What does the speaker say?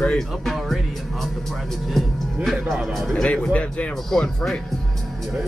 Crazy. Up already off the private jet. Yeah, no. And they with Def Jam recording France. Yeah, they.